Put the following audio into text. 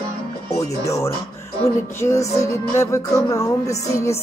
Or your daughter. When the judge say you're never coming home to see your